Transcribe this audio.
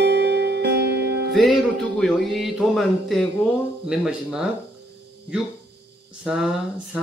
그대로 두고요. 이 도만 떼고 맨 마지막 6, 4, 4.